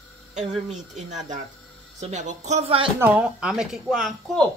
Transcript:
Every meat in that. So me I go cover it now and make it go and cook.